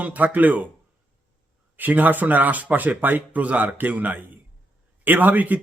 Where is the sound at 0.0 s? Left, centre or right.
Right.